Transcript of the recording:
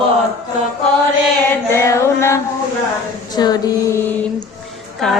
করে দেও না ছড়ি।